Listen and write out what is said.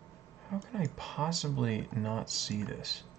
How can I possibly not see this?